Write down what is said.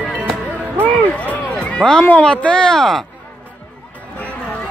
Vamos, batea.